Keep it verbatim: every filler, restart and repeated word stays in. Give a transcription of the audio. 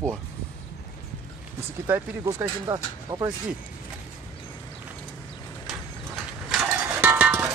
Porra. Isso aqui tá é perigoso cair em cima da... Olha pra isso aqui.